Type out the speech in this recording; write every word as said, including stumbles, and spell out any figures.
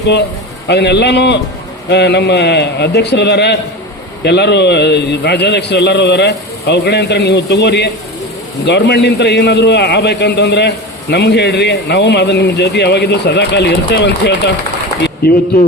ಅದನ್ನೆಲ್ಲಾನು ಆ, ನಮ್ಮ ಅಧ್ಯಕ್ಷರದಾರ ಎಲ್ಲರೂ, ರಾಜ್ಯಾಧ್ಯಕ್ಷರು ಎಲ್ಲರೂ ಅದಾರ. ಅವ್ರ ಕಡೆ ಅಂತ ನೀವು ತಗೋರಿ. ಗೌರ್ಮೆಂಟ್ನಿಂದ ಏನಾದರೂ ಆಗ್ಬೇಕಂತಂದ್ರೆ ನಮ್ಗೆ ಹೇಳ್ರಿ, ನಾವು ಅದು ನಿಮ್ಮ ಜೊತೆ ಯಾವಾಗಿದ್ರು ಸದಾಕಾಲ ಇರ್ತೇವೆ ಅಂತ ಹೇಳ್ತಾ. ಇವತ್ತು.